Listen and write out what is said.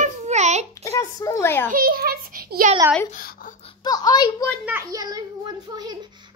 Has red. Look how small they are. He has yellow, but I won that yellow one for him.